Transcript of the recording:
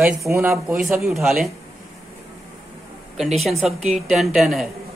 Guys phone आप कोई सा भी उठा लें, कंडीशन सबकी 10-10 है।